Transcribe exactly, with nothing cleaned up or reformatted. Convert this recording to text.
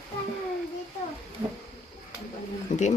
Dito. Hindi.